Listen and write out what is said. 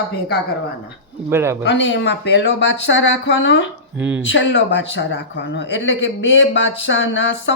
ભેગા કરવાના. અને એમાં પહેલો બાદશાહ રાખવાનો, છેલ્લો બાદશાહ રાખવાનો, એટલે કે બે બાદશાહના.